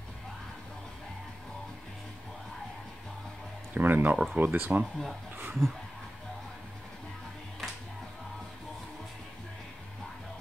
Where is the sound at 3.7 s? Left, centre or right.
Right.